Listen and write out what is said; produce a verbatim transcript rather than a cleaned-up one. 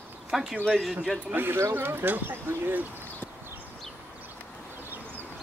Thank you, ladies and gentlemen. Thank you, Bill. Thank you. Thank you.